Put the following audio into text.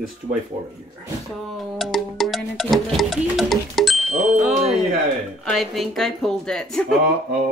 This 2x4 right here. So we're gonna take a little peek. Oh, there you have it. I think I pulled it. Uh-oh.